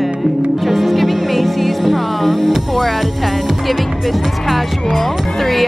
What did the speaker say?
Dress is giving Macy's prom, 4 out of 10. Giving business casual, 3